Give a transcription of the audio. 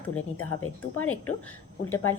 তুলে নিতে হবে। দুবার একটু উল্টে পাল্টে।